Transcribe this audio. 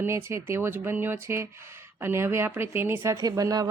બને છે તેવો જ બન્યો છે. અને હવે આપણે તેની સાથે બનાવવા.